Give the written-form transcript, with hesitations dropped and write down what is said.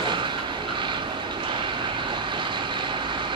(no speech)